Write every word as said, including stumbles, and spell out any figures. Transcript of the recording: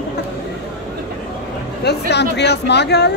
Das ist der Andreas Magerl.